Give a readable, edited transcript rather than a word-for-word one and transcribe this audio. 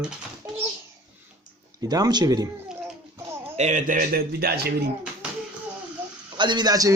Bir daha mı çevireyim? Evet, bir daha çevireyim. Hadi bir daha çevireyim.